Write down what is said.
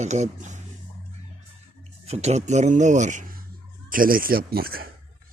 Fakat fıtratlarında var kelek yapmak.